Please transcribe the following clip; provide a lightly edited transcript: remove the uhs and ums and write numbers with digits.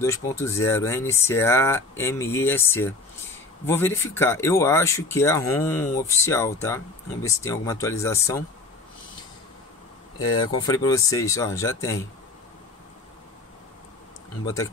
2.0 NCAMIEC. Vou verificar. Eu acho que é a ROM oficial, tá? Vamos ver se tem alguma atualização. Como eu falei para vocês, ó, já tem. Vamos botar aqui.